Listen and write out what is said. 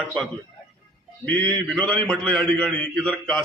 पाहतोय. मी विनोदाने म्हटलं या ठिकाणी की जर का.